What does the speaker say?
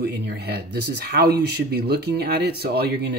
In your head. This is how you should be looking at it. So all you're going to